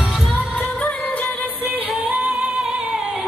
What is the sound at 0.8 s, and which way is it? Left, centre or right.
Music, left.